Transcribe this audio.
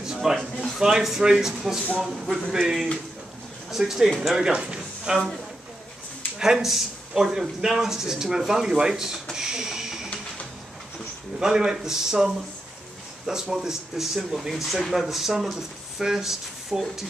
Right, 5 threes plus 1 would be 16. There we go. Hence, or it now asked us to evaluate the sum. That's what this symbol means, sigma, the sum of the first 40.